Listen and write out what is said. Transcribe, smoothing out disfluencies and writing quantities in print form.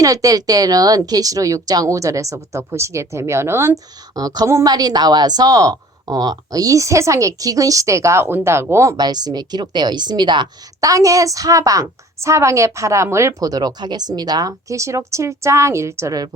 뗄 때는 계시록 6장 5절에서부터 보시게 되면은 검은 말이 나와서 이 세상에 기근 시대가 온다고 말씀에 기록되어 있습니다. 땅의 사방의 바람을 보도록 하겠습니다. 계시록 7장 1절을.